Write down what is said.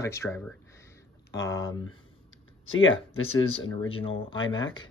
Graphics driver. So yeah, this is an original iMac.